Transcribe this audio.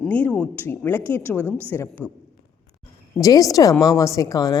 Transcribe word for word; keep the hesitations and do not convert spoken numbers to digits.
நீர் ஊற்றி விளக்கேற்றுவதும் சிறப்பு. ஜேஷ்ட அமாவாசைக்கான.